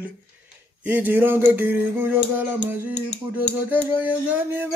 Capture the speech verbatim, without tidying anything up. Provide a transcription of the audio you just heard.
Ils diront que Kirikou, je fais la magie pour te souhaiter joyeux anniversaire.